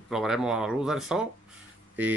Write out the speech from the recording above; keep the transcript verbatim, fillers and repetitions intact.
Lo veremos a la luz del sol. Y